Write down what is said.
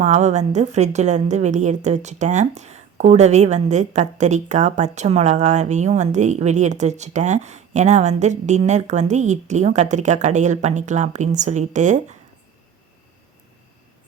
மாவை வந்து ஃப்ரிட்ஜிலேருந்து வெளியே எடுத்து வச்சுட்டேன். கூடவே வந்து கத்தரிக்காய், பச்சை மிளகாவையும் வந்து வெளியே எடுத்து வச்சுட்டேன். ஏன்னா வந்து டின்னருக்கு வந்து இட்லியும் கத்திரிக்காய் கடையல் பண்ணிக்கலாம் அப்படின்னு சொல்லிட்டு.